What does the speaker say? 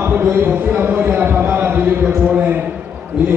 Hapo ndio hivyo, kila mmoja anapambana vilivyo, tuone.